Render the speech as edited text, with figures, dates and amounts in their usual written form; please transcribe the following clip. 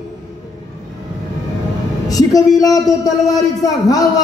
शिकविला तो तलवारीचा घाव.